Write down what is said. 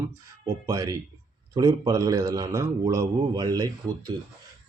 ஒப்பாரி. தொழிற்பாடல்கள் எதெல்லாம்னா உழவு, வள்ளை, கூத்து.